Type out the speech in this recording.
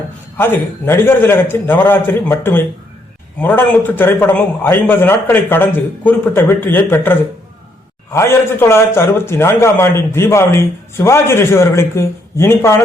அது நடிகர் திலகத்தின் நவராத்திரி மட்டுமே. முரடன் முத்து திரைப்படமும் 50 நாட்களை கடந்து குறிப்பிட்ட வெற்றியை பெற்றது. 1964ஆம் ஆண்டின் தீபாவளி சிவாஜி ரசிகர்களுக்கு இனிப்பான